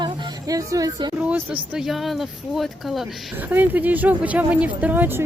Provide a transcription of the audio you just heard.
Я в шоці. Просто стояла, фоткала. А він підійшов, почав мені втирати, що